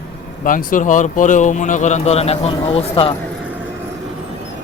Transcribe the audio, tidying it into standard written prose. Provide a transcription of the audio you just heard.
ভাঙচুর হওয়ার পরেও মনে করেন ধরেন এখন অবস্থা।